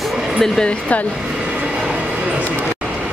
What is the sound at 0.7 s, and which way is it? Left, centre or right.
Speech, left.